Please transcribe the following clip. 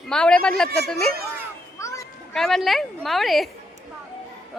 मावळे म्हणलात का तुम्ही? काय म्हणलाय? मावळे.